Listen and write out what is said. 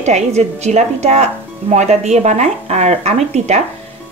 এটাই যে জিলাপিটা ময়দা দিয়ে বানায় আর আমিরতিটা।